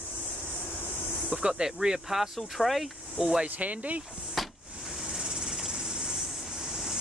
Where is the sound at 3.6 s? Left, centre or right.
Right.